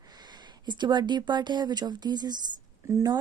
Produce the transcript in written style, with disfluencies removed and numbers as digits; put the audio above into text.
इसके बाद D part है, which of these is not।